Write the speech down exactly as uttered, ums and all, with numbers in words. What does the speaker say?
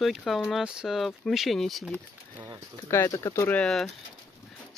Сойка у нас в помещении сидит. Какая-то, которая.